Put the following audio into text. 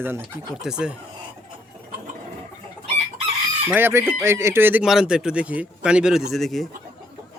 জানে কি করতেছে ভাই। আপনি একটু একটু এদিক মারেন তো, একটু দেখি পানি বেরোতেছে দেখি।